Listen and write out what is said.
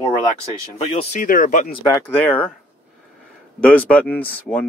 More relaxation. But you'll see there are buttons back there. Those buttons, 1,